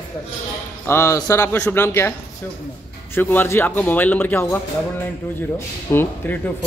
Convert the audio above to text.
Sir आपका शुभ नाम क्या है? शिव कुमार। शिव कुमार जी, आपका मोबाइल नंबर क्या होगा? 9920 32।